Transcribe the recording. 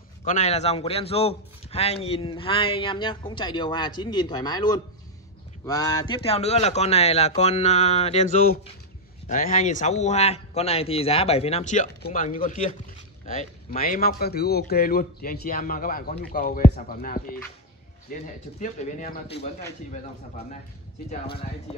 Con này là dòng của Denso 2002 anh em nhé, cũng chạy điều hòa 9.000 thoải mái luôn. Và tiếp theo nữa là con này là con Denso. Đấy, 2006 U2. Con này thì giá 7,5 triệu, cũng bằng như con kia. Đấy, máy móc các thứ ok luôn. Thì anh chị em các bạn có nhu cầu về sản phẩm nào thì liên hệ trực tiếp để bên em tư vấn cho anh chị về dòng sản phẩm này. Xin chào và hẹn gặp lại anh chị.